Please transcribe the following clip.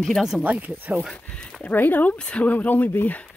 He doesn't like it, so, right, Opes? So it would only be